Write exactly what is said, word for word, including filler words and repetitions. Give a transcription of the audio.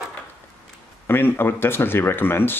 I mean, I would definitely recommend.